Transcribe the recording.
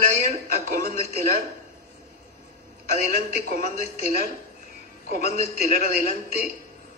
Flyer a Comando Estelar. Adelante, Comando Estelar. Comando Estelar, adelante.